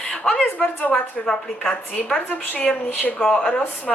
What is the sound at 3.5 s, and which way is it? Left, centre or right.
Speech, left.